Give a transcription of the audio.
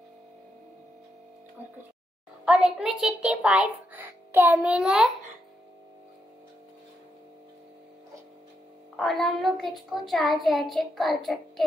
और इसमें 65 कैमरे है और हम लोग इसको चार्ज ऐसे कर सकते।